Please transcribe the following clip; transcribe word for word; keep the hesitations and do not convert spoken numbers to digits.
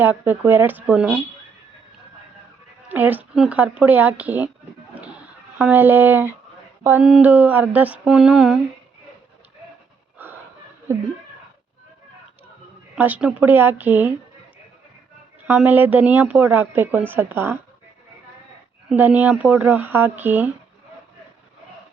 ಹಾಕಬೇಕು ಎರಡು ಸ್ಪೂನು. ಎರಡು ಸ್ಪೂನ್ ಖಾರದ ಪುಡಿ ಹಾಕಿ, ಆಮೇಲೆ ಒಂದು ಅರ್ಧ ಸ್ಪೂನು ಅರ್ಶಿನ ಪುಡಿ ಹಾಕಿ, ಆಮೇಲೆ ಧನಿಯಾ ಪೌಡ್ರ್ ಹಾಕಬೇಕು ಒಂದು ಸ್ವಲ್ಪ. ಧನಿಯಾ ಪೌಡ್ರು ಹಾಕಿ.